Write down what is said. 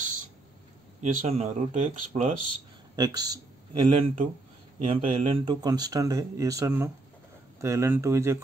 Yes or no? Root x plus x ln 2, यहाँ पे ln 2 constant है, yes or no? तो ln 2 is a